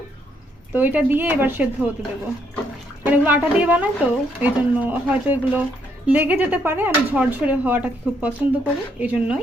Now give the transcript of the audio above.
তো এটা দিয়ে এবার সেদ্ধ হতে দেবো, কারণ এগুলো আটা দিয়ে বানাই তো, এই জন্য হয়তো এগুলো লেগে যেতে পারে। আমি ঝরঝরে হওয়াটাকে খুব পছন্দ করি, এই জন্যই।